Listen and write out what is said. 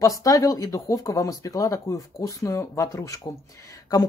Поставил, и духовка вам испекла такую вкусную ватрушку. Кому